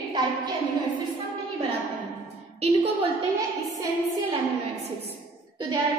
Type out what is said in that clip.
Type के amino acids हम नहीं बनाते हैं। इनको बोलते हैं essential amino acids. तो there are